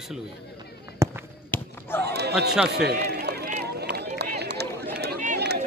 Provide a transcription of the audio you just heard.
हुई। अच्छा सेव।